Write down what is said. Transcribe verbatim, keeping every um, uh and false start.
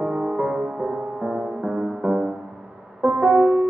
(no speech)